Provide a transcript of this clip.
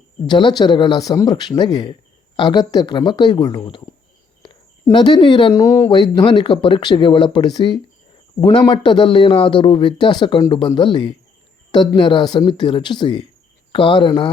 ಜಲಚರಗಳ ಸಂರಕ್ಷಣೆಗೆ ಅಗತ್ಯ ಕ್ರಮ ಕೈಗೊಳ್ಳುವುದು. ನದಿ ನೀರನ್ನು ವೈಜ್ಞಾನಿಕ ಪರೀಕ್ಷೆಗೆ ಒಳಪಡಿಸಿ ಗುಣಮಟ್ಟದಲ್ಲೇನಾದರೂ ವ್ಯತ್ಯಾಸ ಕಂಡುಬಂದಲ್ಲಿ ತಜ್ಞರ ಸಮಿತಿ ರಚಿಸಿ ಕಾರಣ.